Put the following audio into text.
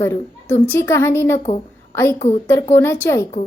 करू? तुमची कहाणी नको ऐकू तर कोणाची ऐकू?